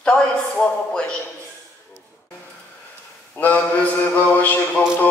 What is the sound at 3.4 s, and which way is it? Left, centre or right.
Mantra, left.